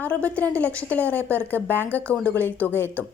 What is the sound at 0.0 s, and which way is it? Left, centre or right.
A woman's voice, centre.